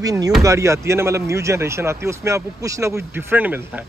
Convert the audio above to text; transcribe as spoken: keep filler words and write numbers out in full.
भी न्यू गाड़ी आती है ना, मतलब न्यू जनरेशन आती है, उसमें आपको कुछ ना कुछ डिफरेंट मिलता है।